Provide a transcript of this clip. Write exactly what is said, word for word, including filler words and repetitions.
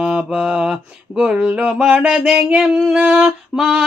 ಗುಲ್ಲು ಮಾಡದೆಯನ್ನ. ಮಾ.